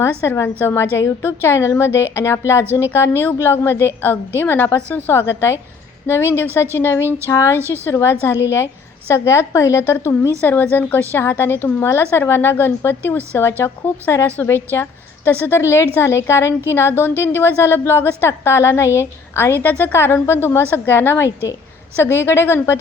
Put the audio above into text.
सर्वांचं माझ्या यूट्यूब चॅनलमध्ये आणि आपल्या अजून एका न्यू ब्लॉगमध्ये अगदी मनापासून स्वागत आहे. नवीन दिवसाची नवीन छानशी सुरुवात झालेली आहे. सगळ्यात पहिलं तर तुम्ही सर्वजण कसे आहात आणि तुम्हाला सर्वांना गणपती उत्सवाच्या खूप साऱ्या शुभेच्छा. तसं तर लेट झालं आहे, कारण की ना 2-3 दिवस झालं ब्लॉगच टाकता आला नाही आहे आणि त्याचं कारण पण तुम्हाला सगळ्यांना माहिती आहे. सगळीकडे गणपती.